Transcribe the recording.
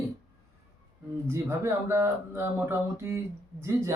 যেভাবে আমরা মোটামুটি যে।